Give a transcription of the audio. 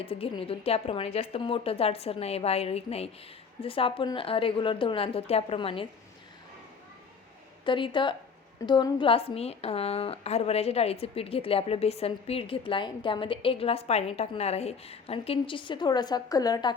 गिरणीतून त्याप्रमाणे, जास्त मोठं जाडसर नाही, बारीक नाही, जसं आपण रेग्युलर दळून आणतो त्याप्रमाणेच. तर इथं 2 ग्लास मी हरभऱ्याच्या डाळीचं पीठ घेतलं आहे, आपलं बेसन पीठ घेतलं आहे. त्यामध्ये 1 ग्लास पाणी टाकणार आहे आणि किंचितसे थोडासा कलर टाक.